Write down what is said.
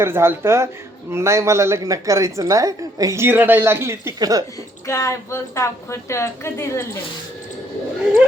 झालत नाही, मला लग्न करायचं नाही, ही रडायला लागली तिकडं. काय बोलता खोट, कधी रडले?